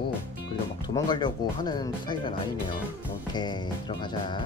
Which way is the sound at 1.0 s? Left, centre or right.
Centre.